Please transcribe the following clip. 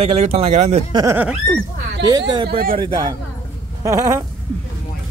Que le gustan las grandes. Quítate después, perrita.